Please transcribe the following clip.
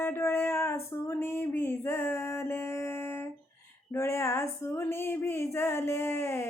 डोळे आसूनी भिजले, डोळे आसूनी भिजले.